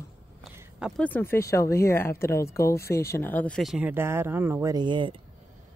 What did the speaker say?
I put some fish over here after those goldfish and the other fish in here died. I don't know where they at.